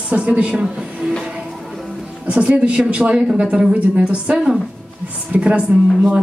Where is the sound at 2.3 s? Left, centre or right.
Right.